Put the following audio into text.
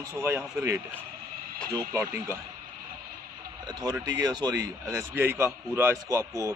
होगा यहाँ पे रेट है जो प्लॉटिंग का है, अथॉरिटी के सॉरी SBI का पूरा इसको आपको।